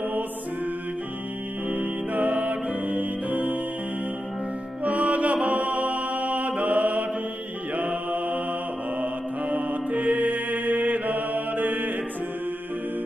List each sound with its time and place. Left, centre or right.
1.7 s music: right
4.8 s music: right
5.5 s mantra: right